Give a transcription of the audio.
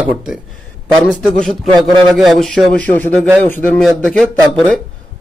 করতে। ফার্মেসি থেকে ওষুধ ক্রয় করার আগে অবশ্যই অবশ্যই ওষুধের গায়ে ওষুধের মেয়াদ দেখে তারপরে।